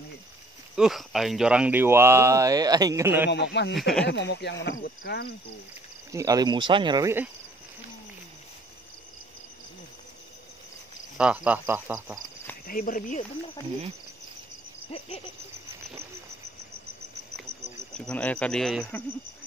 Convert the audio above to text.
Aing jorang di wae aing kena. Momok mah henteu, momok yang menakutkan tuh. Ini Ali Musa nyereri eh. Tah tah tah tah tah. Teh hiber bieu bener kan. Cuman aya ka dieu ya.